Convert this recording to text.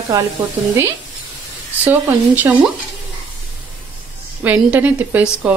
కాలిపోతుంది. సో కొంచెము వెంటనే తిప్పేసుకోవాలి.